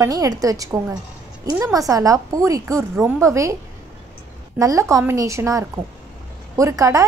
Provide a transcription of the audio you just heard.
பண்ணி எடுத்து வச்சுக்கோங்க. இந்த மசாலா பூரிக்கு ரொம்பவே நல்ல காம்பினேஷனாக இருக்கும். ஒரு கடாய்.